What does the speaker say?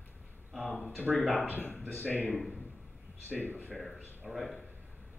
To bring about the same state of affairs, all right?